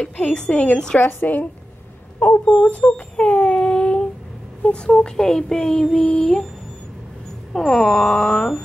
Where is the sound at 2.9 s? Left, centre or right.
Left.